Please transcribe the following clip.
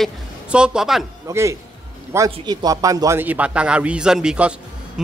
So Tuapan, okay. Once you eat Tuapan, don't want to eat Batang. Reason because